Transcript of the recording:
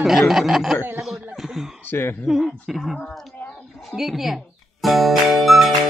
घे की.